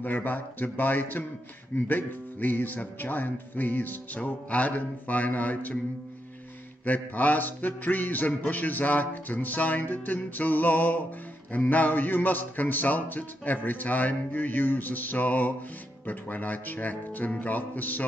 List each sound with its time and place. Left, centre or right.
0.0 s music: left
6.8 s music: left